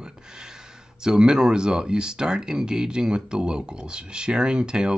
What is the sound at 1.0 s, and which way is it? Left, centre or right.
Speech, centre.